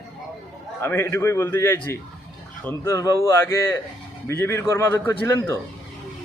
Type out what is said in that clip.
আমি এটুকুই বলতে চাইছি, সন্তোষবাবু আগে বিজেপির কর্মাধ্যক্ষ ছিলেন তো।